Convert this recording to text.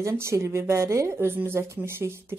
Çili bibəri özümüz əkmişik.